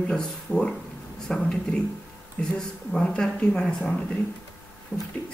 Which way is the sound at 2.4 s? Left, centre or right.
Centre.